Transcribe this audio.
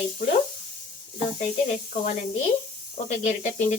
ఇప్పుడు దోశ అయితే వేసుకోవాలండి. ఒక గెరిట పిండి.